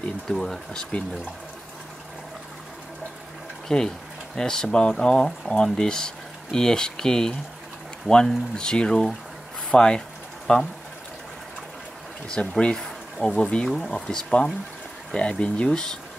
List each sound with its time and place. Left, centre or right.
0.3 s speech: centre
3.6 s speech: centre
8.5 s speech: centre
9.7 s a sound: centre
12.3 s speech: left
12.7 s speech: centre